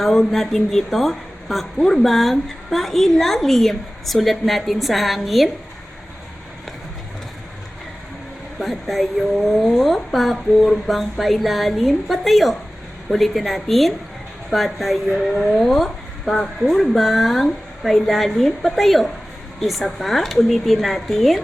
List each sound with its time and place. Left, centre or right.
0.0 s a woman's voice: centre
8.5 s a woman's voice: centre